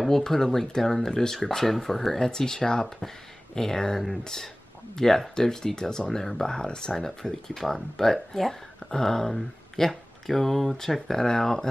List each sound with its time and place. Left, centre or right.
0.2 s speech: centre